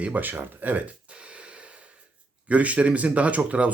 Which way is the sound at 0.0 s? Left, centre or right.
Right.